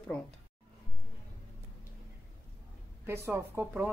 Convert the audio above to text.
Pronto. Pessoal, ficou pronto.